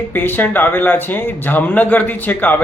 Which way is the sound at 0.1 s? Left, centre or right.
Left.